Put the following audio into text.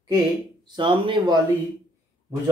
के सामने वाली भुजा।